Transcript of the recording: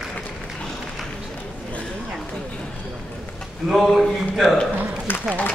罗伊德。